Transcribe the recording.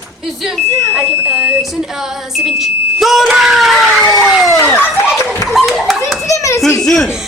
Hüzün. Hüzün, sevinç. Doğru. Üzüntü demeniz. Hüzün.